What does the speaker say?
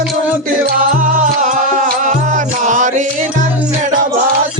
నుంటివా నారీ నన్నెడబాసి.